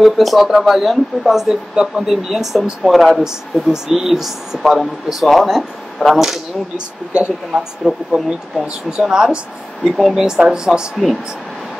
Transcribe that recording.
O pessoal trabalhando por causa da pandemia, estamos com horários reduzidos, separando o pessoal, né? Para não ter nenhum risco, porque a GTMax se preocupa muito com os funcionários e com o bem-estar dos nossos clientes.